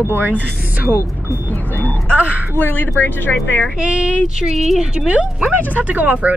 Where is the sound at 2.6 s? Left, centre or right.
Left.